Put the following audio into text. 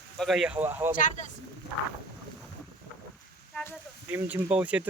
बघा ही हवा हवा बघा. रिमझिम पाऊस येतो.